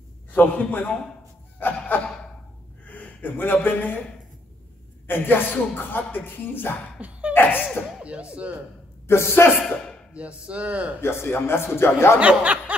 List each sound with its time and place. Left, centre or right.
0.3 s a man's voice: left
1.6 s a sound: left
2.9 s a man's voice: left
5.0 s speech: left
7.0 s a sound: right
7.3 s speech: left
8.0 s speech: right
9.0 s speech: left
9.6 s speech: left
10.1 s speech: right
11.0 s speech: left
12.2 s speech: right